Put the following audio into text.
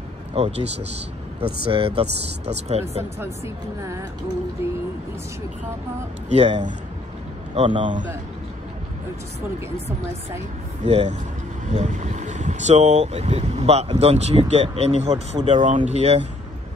Oh Jesus, that's quite bad. I sometimes sleep in there or the East Street car park. Yeah. Oh no. But I just want to get in somewhere safe. Yeah. Yeah. So, but don't you get any hot food around here?